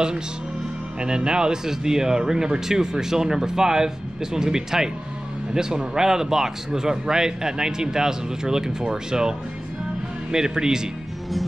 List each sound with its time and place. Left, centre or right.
1.0 s speech: right
10.3 s speech: centre